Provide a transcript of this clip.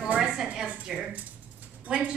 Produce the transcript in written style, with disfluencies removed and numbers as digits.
Morris and Esther went to